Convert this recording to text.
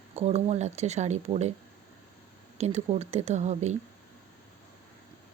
গরমও লাগছে শাড়ি পরে, কিন্তু করতে তো হবেই।